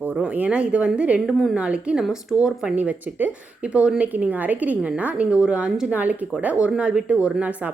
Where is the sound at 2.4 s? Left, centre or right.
Centre.